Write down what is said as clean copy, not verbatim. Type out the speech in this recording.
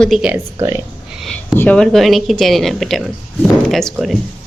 কাজ করে, সবার করে নাকি জানি না, বাট আমার কাজ করে।